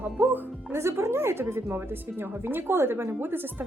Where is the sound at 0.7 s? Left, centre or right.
Right.